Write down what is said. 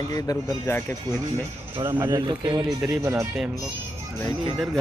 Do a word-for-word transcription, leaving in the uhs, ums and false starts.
इधर उधर जाके कुवैत में। थोड़ा मजा लेते तो केवल इधर ही बनाते हैं हम लोग। इधर।